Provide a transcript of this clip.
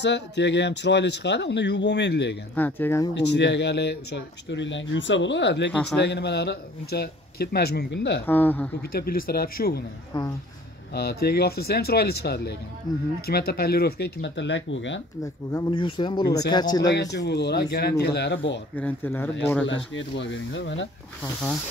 Тяга ham chiroyli chiqadi, uni yuvib bo'lmaydi lekin. Ha, тяга ni yuvib bo'lmaydi. Ichidagi hali o'sha 3-4 yildan keyin yuvsa bo'laveradi, lekin ichidagi nimalari uncha ketmashi mumkin-da. Ha ha. Bu bitta plyus tarafi shu buni. Тяга yopishtirsa ham chiroyli chiqadi lekin. Ikki marta полировка, ikki marta lak bo'lgan. Lak bo'lgan. Buni yuvsa ham bo'laveradi. Yuvsa ham Karcherlar xohlagancha bo'laveradi, garantiyalari bor. Garantiyalari bor ekan. Yaqinlashga e'tibor beringlar mana. Ha.